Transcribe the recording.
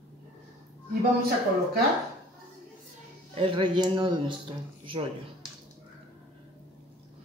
Y vamos a colocar el relleno de nuestro rollo.